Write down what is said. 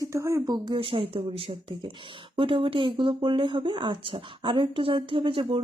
হয় বঙ্গীয় সাহিত্য পরিষদ থেকে। মোটামুটি এগুলো পড়লেই হবে। আচ্ছা, আরো একটু জানতে হবে যে।